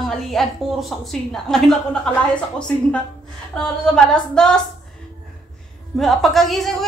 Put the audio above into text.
Tanghalian, puro sa kusina. Ngayon ako nakalaya sa kusina. Ano sa 2:00. Pagkagising ko.